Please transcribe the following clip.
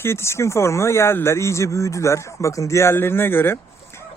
Yetişkin formuna geldiler. İyice büyüdüler. Bakın diğerlerine göre.